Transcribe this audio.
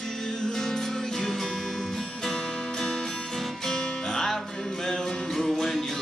For you. I remember when you